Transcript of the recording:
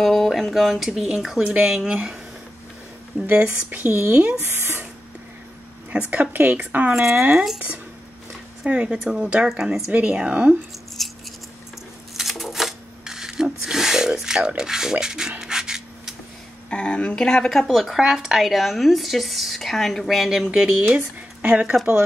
I'm going to be including this piece. It has cupcakes on it. Sorry if it's a little dark on this video. Let's keep those out of the way. I'm gonna have a couple of craft items, just kind of random goodies. I have a couple